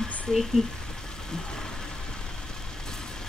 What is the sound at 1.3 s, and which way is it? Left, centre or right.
Vehicle, left.